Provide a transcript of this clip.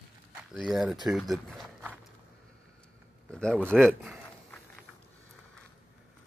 The attitude that that was it.